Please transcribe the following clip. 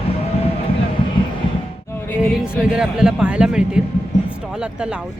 Earrings वगैरे आपल्याला पाहायला मिळतील. स्टॉल आता लावत.